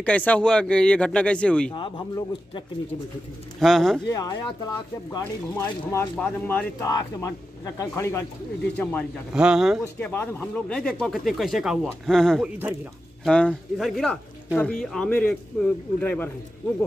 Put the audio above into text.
कैसा हुआ ये घटना, कैसे हुई? साहब हम लोग उस ट्रक के नीचे बैठे थे। हाँ हाँ। ये आया तलाक से गाड़ी घुमाए घुमा के बाद हमारे तलाक से ट्रक खड़ी गाड़ी नीचे मारी जाकर। हाँ हाँ। उसके बाद हम लोग नहीं देख पाए कितने कैसे का हुआ। हाँ हाँ। वो इधर गिरा। हाँ। इधर गिरा। तभी आमिर एक ड्राइवर है वो।